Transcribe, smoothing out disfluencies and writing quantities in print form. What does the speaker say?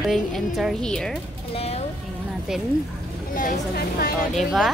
Going enter here. Hello. Tingnan natin. Tayo sa mga, oh, diba?